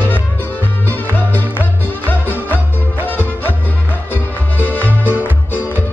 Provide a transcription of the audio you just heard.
(no speech)